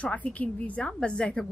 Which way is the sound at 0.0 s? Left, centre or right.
Left.